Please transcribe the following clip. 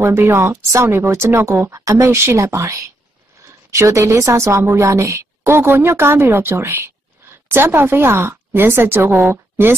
ဝင်ပြီးတော့စောင့်နေဖို့ကျွန်တော်ကိုအမိန့်ရှိလိုက်ပါတယ်။ရိုသေလေးစားစွာအမူအရာနဲ့ကိုကိုညွတ်ကားပြီးတော့ပြောတယ်။ကျန်းပန်ဖေးကမြင်းစက်ကြိုးကိုမြင်း